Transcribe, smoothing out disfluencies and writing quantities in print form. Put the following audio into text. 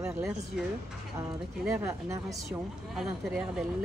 Leurs yeux, avec leur narration à l'intérieur de.